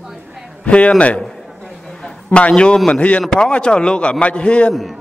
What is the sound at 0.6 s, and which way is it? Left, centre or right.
Speech, left.